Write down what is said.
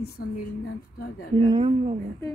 İnsanın elinden tutar derler. Bilmiyorum vallahi.